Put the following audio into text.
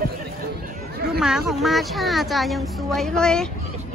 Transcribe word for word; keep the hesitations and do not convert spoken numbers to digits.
ดูหมาของมาชาจ้ะยังสวยเลย